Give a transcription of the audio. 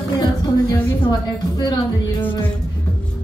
안녕하세요. 저는 여기서 X라는 이름을.